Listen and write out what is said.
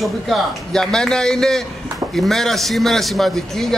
Προσωπικά, για μένα είναι η μέρα σήμερα σημαντική.